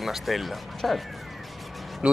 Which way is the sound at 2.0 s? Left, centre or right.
Right.